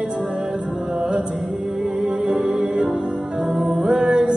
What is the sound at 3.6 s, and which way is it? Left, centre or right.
Music, right.